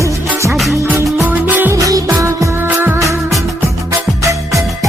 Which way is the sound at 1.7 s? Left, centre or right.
Right.